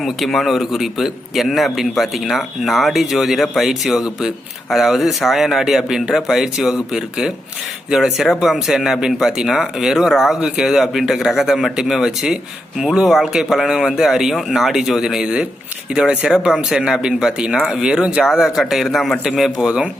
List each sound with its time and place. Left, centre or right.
0.0 s a man's voice: centre
19.4 s speech: centre